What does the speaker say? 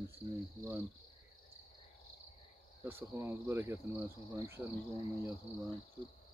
Xudoyim dasturxonamiz barakatini bersin, Xudoyim ishlarimiz o'ngdan kelsin, Xudoyim. Shu.